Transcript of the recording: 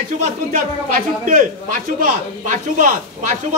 505 50 65 505 505 505।